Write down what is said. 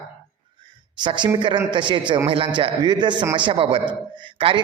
सक्षमीकरण तसेच महिलांच्या विविध समस्याबाबत कार्य.